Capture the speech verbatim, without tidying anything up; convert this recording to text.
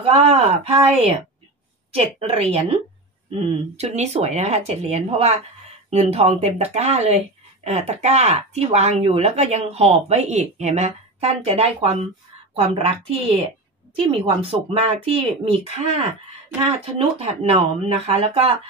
ก็ไพ่ เจ็ดเหรียญอืมชุดนี้สวยนะคะเจ็ดเหรียญเพราะว่าเงินทองเต็มตะกร้าเลยอ่าตะกร้าที่วางอยู่แล้วก็ยังหอบไว้อีกเห็นไหมท่านจะได้ความความรักที่ที่มีความสุขมากที่มีค่าน่าทนุถนอมนะคะ แล้วก็